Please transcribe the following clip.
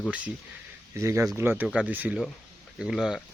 করছি। যে গাছগুলোতেও কাঁদি ছিল, এগুলা।